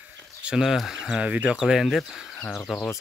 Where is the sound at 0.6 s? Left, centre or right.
Centre; by 1.6 s right.